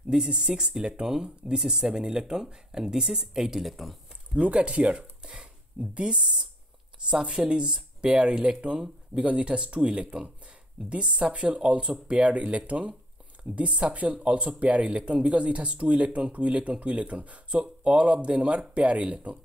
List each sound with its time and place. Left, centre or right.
0.1 s speech: right
3.6 s speech: centre
4.4 s speech: right